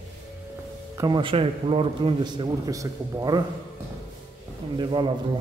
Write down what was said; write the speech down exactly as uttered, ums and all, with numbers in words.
Cam așa e culoarul pe unde se urcă, se coboară. Undeva la vreo